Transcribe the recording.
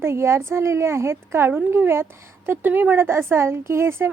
तयार झालेले आहेत, काढून घेऊयात. तर तुम्ही म्हणत असाल की हे सेम.